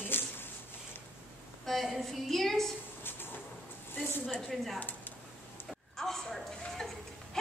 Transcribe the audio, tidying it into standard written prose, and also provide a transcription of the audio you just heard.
But in a few years, this is what turns out. I'll start.